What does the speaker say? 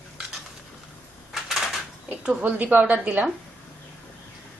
একটু হলদি পাউডার দিলাম।